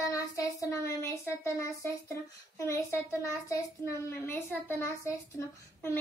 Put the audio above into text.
ఆశ్రయిస్తున్నాం, మేము ఏసత్తను ఆశ్రయిస్తున్నాం, మేము ఏసత్తను ఆశ్రయిస్తున్నాం, మేము ఏసత్తను ఆశ్రయిస్తున్నాం. మేము.